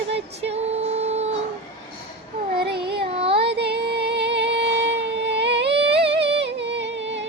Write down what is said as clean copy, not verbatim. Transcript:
വച്ചു അറിയാതെ.